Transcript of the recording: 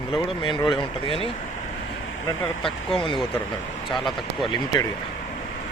అందులో కూడా మెయిన్ రోడే ఉంటుంది, కానీ ఏంటంటే తక్కువ మంది పోతారు అన్నట్టు, చాలా తక్కువ, లిమిటెడ్గా.